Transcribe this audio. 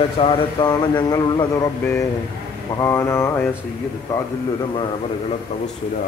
ചാരത്താണ് ഞങ്ങളുള്ളത് റബ്ബേ. മഹാനായ സയ്യിദ് താജുൽ ഉലമ അവറുകളെ തവസ്സുലാ.